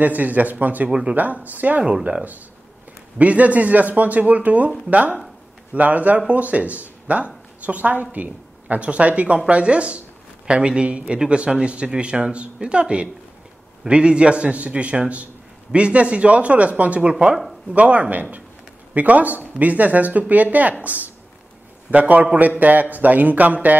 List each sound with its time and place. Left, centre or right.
0.0 s speech: right
0.8 s speech: centre
1.1 s speech: right
3.2 s speech: right
5.8 s speech: right